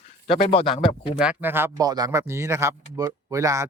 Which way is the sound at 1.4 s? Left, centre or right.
Centre.